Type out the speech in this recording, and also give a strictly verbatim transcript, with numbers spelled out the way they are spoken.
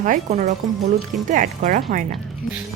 হয়, কোনো রকম হলুদ কিন্তু অ্যাড করা হয় না।